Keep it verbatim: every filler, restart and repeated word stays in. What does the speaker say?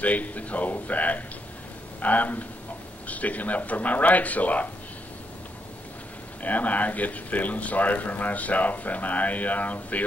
State the cold fact, I'm sticking up for my rights a lot. And I get to feeling sorry for myself, and I uh, feel